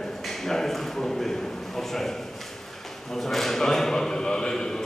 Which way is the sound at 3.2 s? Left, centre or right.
Centre.